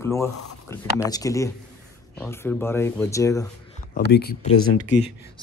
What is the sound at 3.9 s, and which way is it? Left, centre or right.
Speech, left.